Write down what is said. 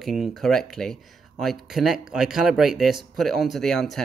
Correctly. I calibrate this, put it onto the antenna.